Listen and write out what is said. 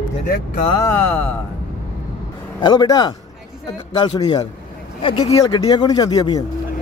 जय जयकार। हेलो बेटा, गल सुनी यार, अग्गे की गल गड्डियां क्यों नहीं जांदियां पियां?